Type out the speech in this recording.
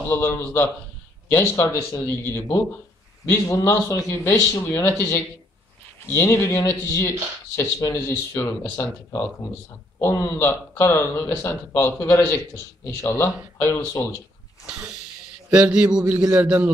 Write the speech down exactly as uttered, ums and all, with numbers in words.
Ablalarımızla, genç kardeşlerimizle ilgili bu. Biz bundan sonraki beş yıl yönetecek yeni bir yönetici seçmenizi istiyorum Esentepe halkımızdan. Onun da kararını Esentepe halkı verecektir. İnşallah hayırlısı olacak. Verdiği bu bilgilerden dolayı.